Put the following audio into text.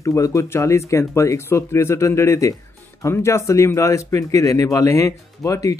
अक्टूबर को 40 गेंद पर 163 रन जड़े थे। हमजा सलीम डार स्पेन के रहने वाले हैं। वह टी।